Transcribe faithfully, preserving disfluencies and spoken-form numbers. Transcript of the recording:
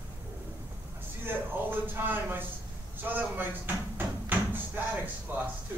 I see that all the time. I saw that in my statics class too.